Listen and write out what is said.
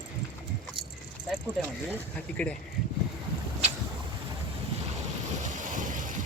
Bag कुठे आहे माझी? हा तिकडे.